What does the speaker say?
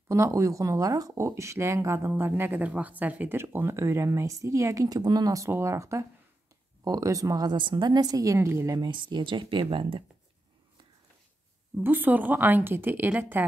Buna uyğun olaraq o işləyən qadınlar nə qədər vaxt sərf edir, onu öyrənmək istəyir. Yəqin ki, bundan asılı olaraq da o öz mağazasında nəsə yenilik eləmək istəyəcək. B bəndi. Bu sorğu anketi elə.